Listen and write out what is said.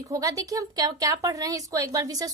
होगा। देखिए हम क्या क्या पढ़ रहे हैं, इसको एक बार विशेष।